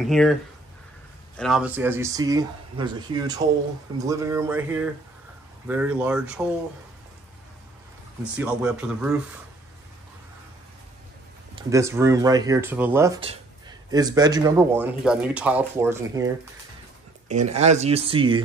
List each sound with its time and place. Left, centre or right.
0.0 s speech: centre
8.4 s speech: centre
11.5 s speech: centre
17.3 s speech: centre